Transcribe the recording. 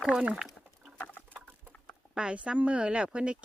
คน ปลายซัมเมอร์แล้วเพิ่นได้